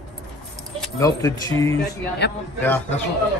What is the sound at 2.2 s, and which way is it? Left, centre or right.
Speech, left.